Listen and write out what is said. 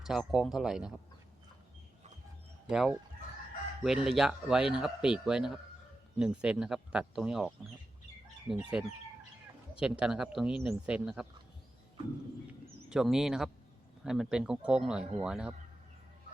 จะเอาโค้งเท่าไหร่นะครับ แล้ว เว้นระยะไว้นะครับ ปีกไว้นะครับ1 เซนนะครับ ตัดตรงนี้ออกนะครับ1 เซน เช่นกันนะครับ ตรงนี้1 เซนนะครับ ช่วงนี้นะครับ ให้มันเป็นโค้งๆหน่อยหัวนะครับ